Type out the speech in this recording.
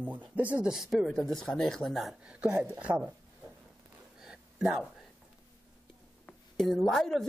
This is the spirit of this Chanech Lenar. Go ahead, Chava. Now, in light of